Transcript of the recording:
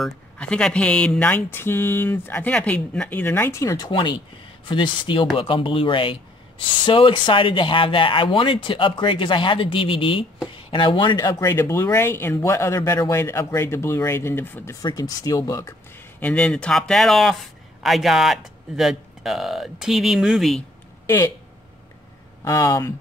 I think I paid 19. I think I paid either 19 or 20 for this steelbook on Blu-ray. So excited to have that. I wanted to upgrade because I had the DVD, and I wanted to upgrade to Blu-ray, and what other better way to upgrade to Blu-ray than the freaking steelbook. And then to top that off, I got the TV movie, It.